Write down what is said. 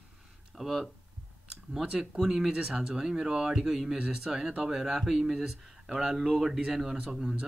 अब म चाहिँ कुन इमेजेस हाल्छु भने मेरो अगाडिको इमेजेस छ हैन। तपाईहरु आफै इमेजेस एउटा लोगो डिजाइन गर्न सक्नुहुन्छ।